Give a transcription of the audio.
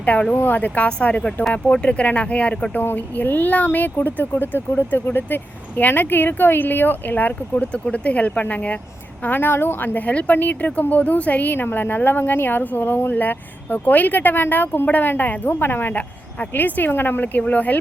கேட்டாலும் அது காசாக இருக்கட்டும், போட்டிருக்கிற நகையாக இருக்கட்டும், எல்லாமே கொடுத்து கொடுத்து கொடுத்து கொடுத்து எனக்கு இருக்கோ இல்லையோ எல்லாருக்கும் கொடுத்து கொடுத்து ஹெல்ப் பண்ணாங்க. ஆனாலும் அந்த ஹெல்ப் பண்ணிகிட்டு இருக்கும்போதும் சரி, நம்மளை நல்லவங்கன்னு யாரும் சொல்லவும் இல்லை. கோயில் கட்ட வேண்டாம், கும்பிட வேண்டாம், எதுவும் பண்ண வேண்டாம், அட்லீஸ்ட் இவங்க நம்மளுக்கு இவ்வளோ ஹெல்ப்.